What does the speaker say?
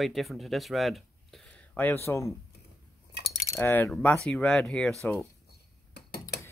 Different to this red. I have some Massey red here, so.